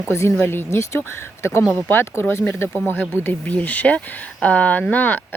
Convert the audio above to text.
З інвалідністю. В такому випадку розмір допомоги буде більше. На